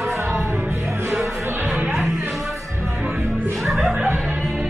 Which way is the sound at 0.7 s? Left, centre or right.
Right.